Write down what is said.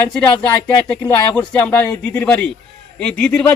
আজকে আইতে আইতে কিন্তু আয়া পড়ছি আমরা এই দিদির বাড়ি। এই দিদির বাড়ি।